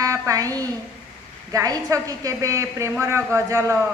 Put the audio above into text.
ପାଇଁ ଗାଇଛ କି କେବେ ପ୍ରେମର ଗଜଲ?